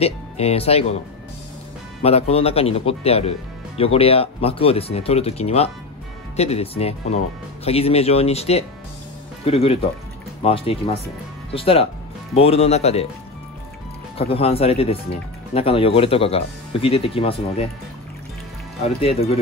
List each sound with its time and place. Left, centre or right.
0.0 s speech: left
2.0 s speech: left
14.1 s speech: left
18.9 s speech: left